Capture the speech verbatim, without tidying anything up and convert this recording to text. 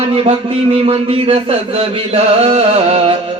भक्तीने मंदिर सजविलं.